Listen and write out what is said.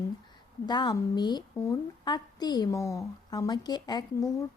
Dammi un attimo, আমাকে এক মুহূর্ত।